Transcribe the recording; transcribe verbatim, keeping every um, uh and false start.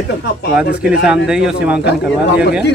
तो आज इसकी निशानदेही और सीमांकन करवा दिया गया।